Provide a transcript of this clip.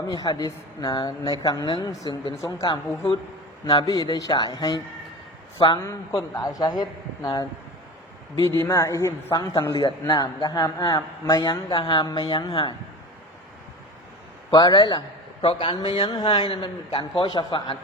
มีหะดีษนะในครั้งหนึ่งซึ่งเป็นสงครามอูฮุดนบีได้ใช้ให้ ฝังคนตายชาฮิดนะ บิดิมาอิฮิมฝังทางเลือดน้ำก็ห้ามอาบไม่ยั้งก็ห้ามไม่ยั้งหาย เพราะอะไรล่ะเพราะการไม่ยั้งหายนั้นมันเป็นการขอชะฟาอะต